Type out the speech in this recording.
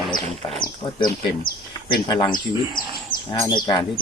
อะไรต่างๆ ก็เติมเต็มเป็นพลังชีวิต นะฮะในการที่